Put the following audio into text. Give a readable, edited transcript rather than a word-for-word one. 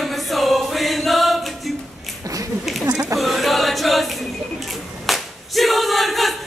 We're so in love with you. We put all our trust in you. She goes on.